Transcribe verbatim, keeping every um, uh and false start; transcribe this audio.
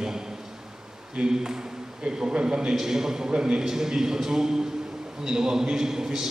Tin hei program kan nei thin a, kan program nei thin ami kha chu ani lo a, music office.